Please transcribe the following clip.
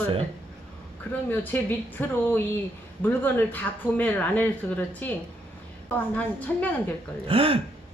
그러면 제 밑으로 이 물건을 다 구매를 안 해서 그렇지 한 1,000명은 될걸요.